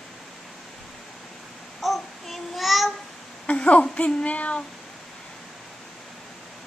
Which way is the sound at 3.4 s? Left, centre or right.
Left.